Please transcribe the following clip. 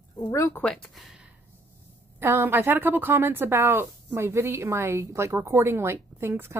Real quick, I've had a couple comments about my video, my like recording, like things kind